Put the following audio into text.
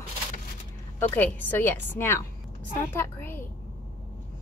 Okay, so yes, now, it's not that great.